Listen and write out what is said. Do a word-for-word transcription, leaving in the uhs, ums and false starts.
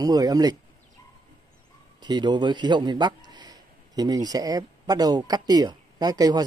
mười âm lịch thì đối với khí hậu miền Bắc thì mình sẽ bắt đầu cắt tỉa các cây hoa.